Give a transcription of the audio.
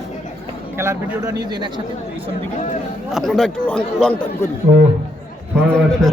খেলার ভিডিওটা নিয়ে যান একসাথে পিছন দিকে। আপনারা একটু লং টাইম করি। ও।